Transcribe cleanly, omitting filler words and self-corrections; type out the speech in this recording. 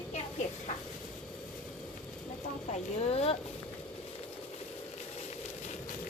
แกงเผ็ดค่ะ ไม่ต้องใส่เยอะ